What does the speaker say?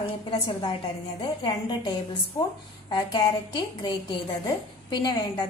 കറിവേപ്പില ചെറുതായിട്ട് അരിഞ്ഞത്, 2 table spoon carrot great ചെയ്തത്. പിന്നെ വേണ്ടത്